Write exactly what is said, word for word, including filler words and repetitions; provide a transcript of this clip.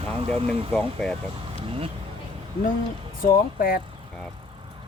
หางเดียวหนึ่งสองแปดครับ หนึ่งสองแปด ครับ